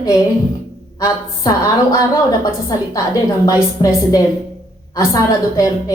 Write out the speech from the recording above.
At sa araw-araw na pagsasalita din ng Vice President Sara Duterte.